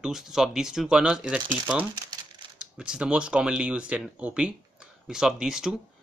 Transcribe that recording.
Swap these two corners is a T-perm, which is the most commonly used in OP. We swap these two.